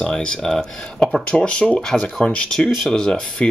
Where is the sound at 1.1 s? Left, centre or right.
Left.